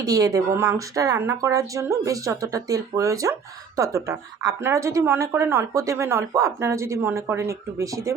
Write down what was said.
দিয়ে দেব। মাংসটা রান্না করার জন্য বেশ যতটা তেল প্রয়োজন ততটা। আপনারা যদি মনে করেন অল্প দেবেন অল্প, আপনারা যদি মনে করেন একটু বেশি দেবেন।